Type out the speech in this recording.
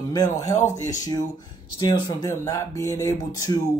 Mental health issue stems from them not being able to